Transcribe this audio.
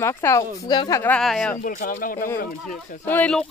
मास्कआव खुगायाव थाग्रायाव। हनै।